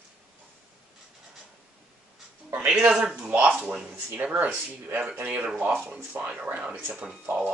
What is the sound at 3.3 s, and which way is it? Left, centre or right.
Speech, right.